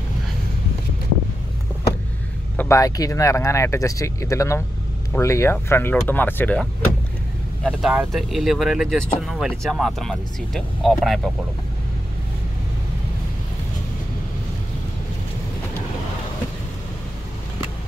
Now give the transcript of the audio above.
അപ്പോൾ ബാക്കിൽ ഇരുന്ന് ഇറങ്ങാനായിട്ട് ജസ്റ്റ് ഇതിലൊന്നും പുള്ള് ചെയ്യുക, ഫ്രണ്ടിലോട്ട് മറിച്ചിടുക. എന്നിട്ട് താഴത്ത് ഈ ലിവറിൽ ജസ്റ്റ് ഒന്ന് വലിച്ചാൽ മാത്രം മതി, സീറ്റ് ഓപ്പൺ ആയി പോയിക്കോളും.